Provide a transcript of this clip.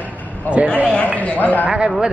Xin. Hát happy.